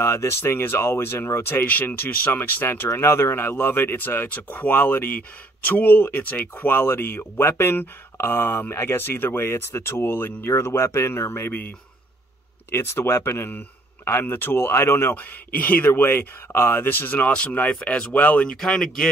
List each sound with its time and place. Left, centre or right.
0.0 s speech: left
2.9 s speech: left
12.7 s speech: left
13.5 s speech: left
15.5 s speech: left
18.6 s speech: centre